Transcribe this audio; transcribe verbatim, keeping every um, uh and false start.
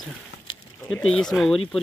यो त यसमा वरिपरि।